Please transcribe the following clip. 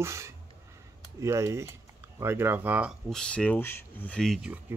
E aí vai gravar os seus vídeos. Aqui.